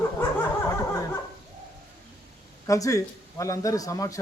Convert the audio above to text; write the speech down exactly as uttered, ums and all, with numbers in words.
Party president కలిసి వాళ్ళందరి సమక్ష.